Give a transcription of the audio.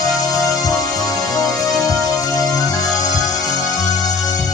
(no speech)